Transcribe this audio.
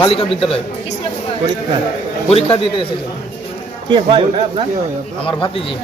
বালিকা বিদ্যালয় পরীক্ষা দিতে এসেছে। কে হয় ওটা আপনার? আমার ভাতিজি।